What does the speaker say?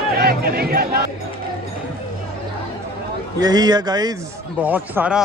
यही है गाइज, बहुत सारा।